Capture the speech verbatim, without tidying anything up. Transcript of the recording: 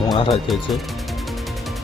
Hung a thei chu.